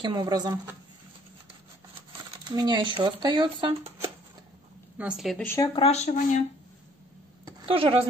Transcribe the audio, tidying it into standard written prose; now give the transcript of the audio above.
Таким образом, у меня еще остается на следующее окрашивание. Тоже